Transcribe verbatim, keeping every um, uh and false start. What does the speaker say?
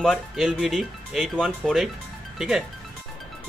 Number L B D eight one four eight, ठीक है।